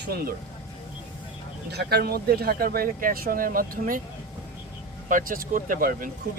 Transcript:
সুন্দর। ঢাকার মধ্যে, ঢাকার বাইরে ক্যাশ অনের মাধ্যমে পারচেজ করতে পারবেন। খুবই।